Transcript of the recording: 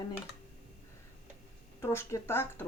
Трошки так,